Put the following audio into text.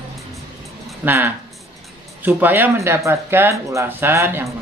Nah, supaya mendapatkan ulasan yang